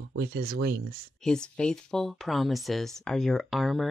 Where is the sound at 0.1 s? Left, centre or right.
Right.